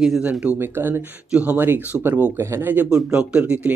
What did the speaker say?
Season 2 में कन जो हमारी सुपर बहू का है ना, जब डॉक्टर की।